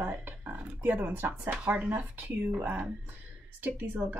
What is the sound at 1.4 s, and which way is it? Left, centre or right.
Speech, centre.